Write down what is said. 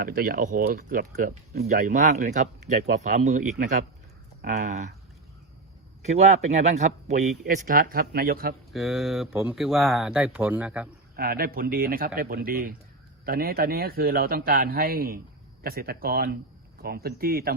เป็นตัวอย่างโอ้โหเกือบใหญ่มากเลยนะครับ ใหญ่กว่าฝ่ามืออีกนะครับ คิดว่าเป็นไงบ้างครับปุ๋ยเอสคลาสครับนายกครับ คือผมคิดว่าได้ผลนะครับ ได้ผลดีนะครับ ครับ ได้ผลดี ตอนนี้ก็คือเราต้องการให้เกษตรกรของพื้นที่ตำ